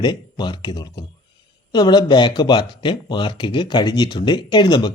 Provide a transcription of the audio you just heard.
ഇവിടെ മാർക്ക് ചെയ്ത് കൊടുക്കുന്നു. നമ്മുടെ ബാക്ക് പാർട്ടിന്റെ മാർക്കിങ് കഴിഞ്ഞിട്ടുണ്ട്. ഇനി നമുക്ക്